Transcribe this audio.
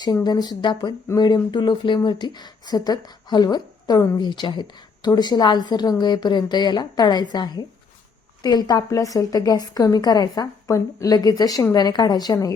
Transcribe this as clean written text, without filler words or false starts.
शेंगदाणेसुद्धा आपण medium to low फ्लेमवरती सतत हलवत तळून घ्यायचे आहेत. थोडेसे लालसर रंग येईपर्यंत याला तळायचं आहे. तेल तापलं असेल तर गॅस कमी करायचा, पण लगेचच शेंगदाणे काढायचे नाही.